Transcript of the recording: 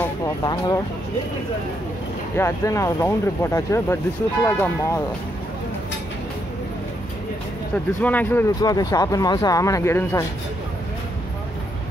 Of Bangalore. Yeah, it's in a round trip போட்டாச்சு, but this looks like a mall. So this one actually looks like a shopping mall, so I'm gonna get inside.